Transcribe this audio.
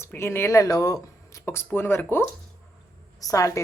ఈ నీళ్ళలో ఒక స్పూన్ వరకు సాల్ట్.